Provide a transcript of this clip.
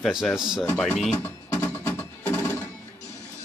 FSS by me.